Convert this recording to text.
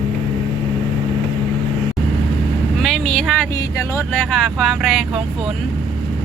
ไม่มีท่าทีจะลดเลยค่ะ ความแรงของฝน